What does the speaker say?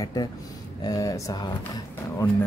60 සහ ඔන්න.